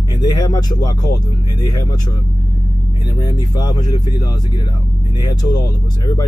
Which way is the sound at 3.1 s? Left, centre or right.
Centre.